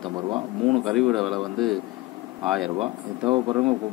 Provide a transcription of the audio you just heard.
ரூபா. 3 கருவியோட விலை வந்து 1000 ரூபா. இது தேவைப்படுறவங்க.